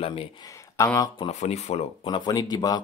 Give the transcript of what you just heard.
Lamɛn an ka kunnafoni fɔlɔ, kunnafoni dibaga.